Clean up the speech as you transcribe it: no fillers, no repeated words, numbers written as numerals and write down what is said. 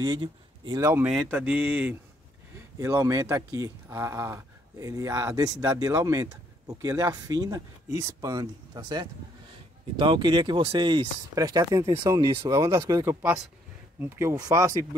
Vídeo, ele aumenta aqui, a densidade dele aumenta, porque ele afina e expande, tá certo? Então eu queria que vocês prestassem atenção nisso. É uma das coisas que eu faço.